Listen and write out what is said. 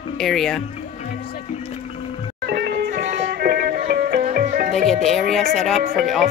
area. They get the area set up for the